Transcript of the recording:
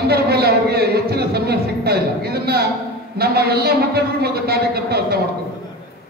ಸಂದರ್ಭದಲ್ಲಿ ಅವರಿಗೆ ಹೆಚ್ಚಿನ ಸಮಯ ಸಿಗ್ತಾ ಇಲ್ಲ. ಇದನ್ನ ನಮ್ಮ ಎಲ್ಲ ಮುಖಂಡರು ಮತ್ತು ಕಾರ್ಯಕರ್ತರು ಅರ್ಥ ಮಾಡ್ಕೋಬೇಕು.